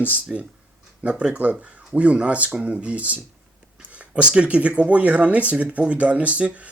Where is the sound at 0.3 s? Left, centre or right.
Centre.